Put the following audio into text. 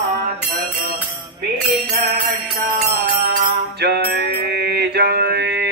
Madhav Meghshyam. Jai Jai.